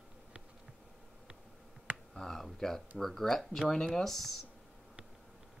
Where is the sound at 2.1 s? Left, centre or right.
Centre.